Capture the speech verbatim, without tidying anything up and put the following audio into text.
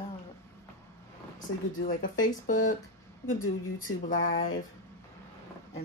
So you could do like a Facebook, you could do YouTube Live. And